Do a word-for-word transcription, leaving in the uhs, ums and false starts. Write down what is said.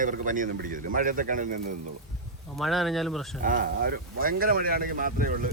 ഇവർക്ക് പനിയൊന്നും പിടിക്കത്തില്ല. മഴയത്തൊക്കെയാണെങ്കിൽ നിന്ന് നിന്നോളൂ. മഴ നനഞ്ഞാലും പ്രശ്നം. ആ, ഒരു ഭയങ്കര മഴയാണെങ്കിൽ മാത്രമേ ഉള്ളൂ.